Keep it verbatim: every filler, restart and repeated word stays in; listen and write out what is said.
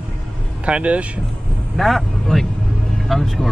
Kinda-ish. Not like, I'm just going.